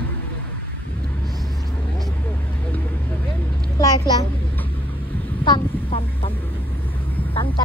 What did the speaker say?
Klar, klar. Tam, tam, tam. Tam, tam.